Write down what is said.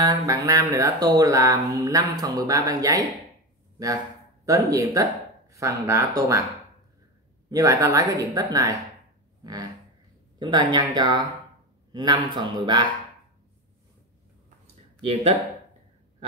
Bạn nam này đã tô là 5/13 bàn giấy. Nè, tính diện tích phần đã tô mặt. Như vậy ta lấy cái diện tích này, chúng ta nhân cho 5/13. Diện tích.